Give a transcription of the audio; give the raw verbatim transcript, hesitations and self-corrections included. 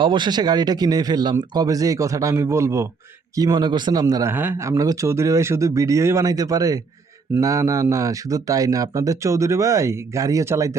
অবশেষে গাড়িটা কিনেই ফেললাম। কবে যে এই কথাটা আমি বলবো, কি মনে করছেন আপনারা? হ্যাঁ, আপনাকে চৌধুরী ভাই শুধু ভিডিওই বানাইতে পারে? না না না, শুধু তাই না, আপনাদের চৌধুরী ভাই গাড়িও চালাইতে।